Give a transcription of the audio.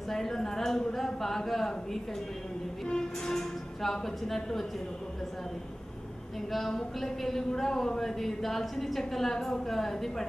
సైడ్లో నరాలు కూడా బాగా వీక్ అయిపోయి ఉండేవి, షాక్ వచ్చినట్టు వచ్చేది ఒక్కొక్కసారి. ఇంకా ముక్కులకి వెళ్ళి కూడా ఇది దాల్చిన చెక్కలాగా ఒక ఇది పడేది.